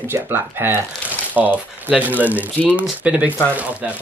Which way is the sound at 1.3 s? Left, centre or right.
Right.